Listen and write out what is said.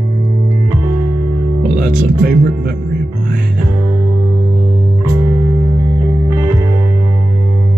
Well, that's a favorite memory of mine.